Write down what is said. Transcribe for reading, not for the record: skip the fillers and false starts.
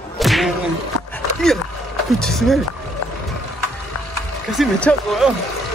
Mierda, concha su madre. Casi me chapo, weón.